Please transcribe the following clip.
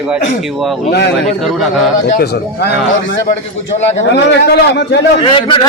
किंवा हुल्लडबाजी करू नका. Okay sir. और इससे बढ़ के कुछ होना. एक मिनिट.